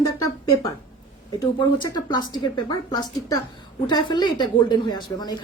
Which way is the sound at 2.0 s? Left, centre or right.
Centre.